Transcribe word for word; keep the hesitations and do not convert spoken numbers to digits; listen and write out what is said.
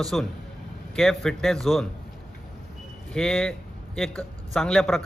असून cab fitness zone हे एक चांगल्या प्रकार.